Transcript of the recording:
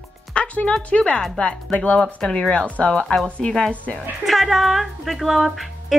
Actually, not too bad, but the glow up's gonna be real, so I will see you guys soon. Ta-da! The glow up is